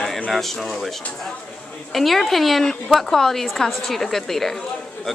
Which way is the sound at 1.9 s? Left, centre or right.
Centre.